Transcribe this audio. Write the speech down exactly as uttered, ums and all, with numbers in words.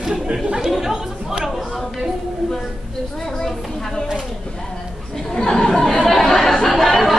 I didn't know it was a photo. Well, there's, there's we can have a place in the bed.